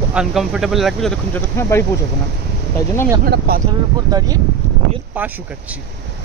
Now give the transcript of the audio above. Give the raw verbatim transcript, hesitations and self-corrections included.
Uncomfortable লাগবে যতক্ষণ যতক্ষণ না বাড়ি পৌঁছাবো না। তাই জন্য আমি এখন একটা পাথরের উপর দাঁড়িয়ে নিজের পা শুকাচ্ছি।